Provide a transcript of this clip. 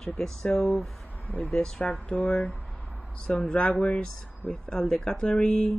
Electric stove with the extractor, some drawers with all the cutlery.